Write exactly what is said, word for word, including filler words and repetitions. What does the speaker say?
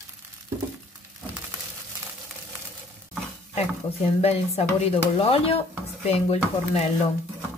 Ecco, si è ben insaporito con l'olio, spengo il fornello.